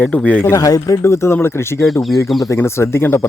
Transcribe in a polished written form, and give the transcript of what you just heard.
ഉപയോഗിക്കുന്നത്. ഹൈബ്രിഡ് വിത്ത് നമ്മൾ കൃഷിക്കായിട്ട് ഉപയോഗിക്കുമ്പോഴത്തേക്കിന് ശ്രദ്ധിക്കേണ്ട